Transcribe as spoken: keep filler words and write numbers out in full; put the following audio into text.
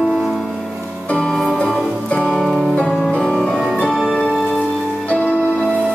(no speech)